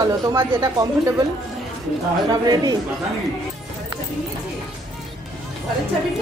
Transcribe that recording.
চলো, তোমার যেটা কমফোর্টেবল, সব রেডি।